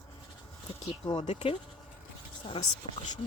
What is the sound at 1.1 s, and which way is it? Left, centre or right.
Speech, left.